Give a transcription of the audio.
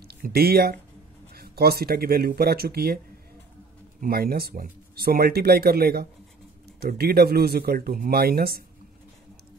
dr, cos theta की value ऊपर आ चुकी है -1, सो मल्टीप्लाई कर लेगा तो dw is equal to minus।